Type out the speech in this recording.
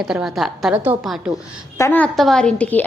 తర్వాత తనతో పాటు తన అత్తవారింటికి.